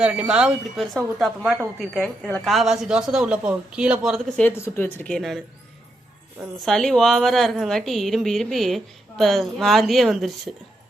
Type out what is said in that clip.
ரெண்டு மாவு இப்படி பெருசாக ஊத்தாப்ப மாட்டை ஊற்றிருக்கேன். இதில் காவாசி தோசை தான் உள்ளே போகும். கீழே போகிறதுக்கு சேர்த்து சுட்டு வச்சுருக்கேன் நான். சளி ஓவராக இருக்கங்காட்டி இரும்பி இரும்பி இப்போ வாந்தியே வந்துருச்சு.